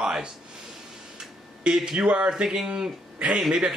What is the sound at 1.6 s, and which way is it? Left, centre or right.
Speech, centre.